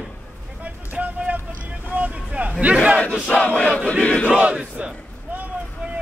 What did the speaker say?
Нехай душа моя в тобі відродиться! Нехай душа моя в тобі відродиться! Славою твоєю.